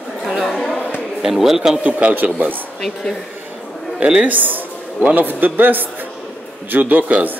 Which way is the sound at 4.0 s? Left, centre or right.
Right.